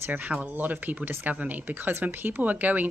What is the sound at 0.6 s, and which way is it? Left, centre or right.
Speech, right.